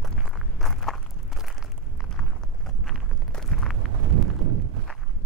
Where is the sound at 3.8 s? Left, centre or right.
Right.